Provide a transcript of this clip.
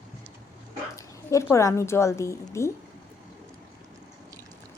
এরপর আমি জল দিয়ে দিই।